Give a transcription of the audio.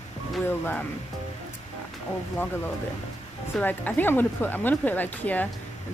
We'll vlog a little bit. So like I think I'm gonna put it like here.